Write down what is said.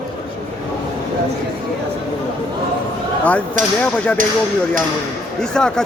Adeta ne yapacağı belli olmuyor Yağmur'un. Bir sağ.